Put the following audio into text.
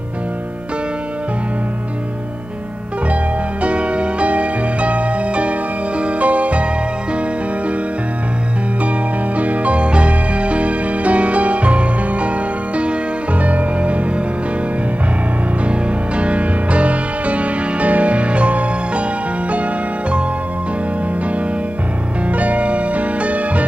(no speech)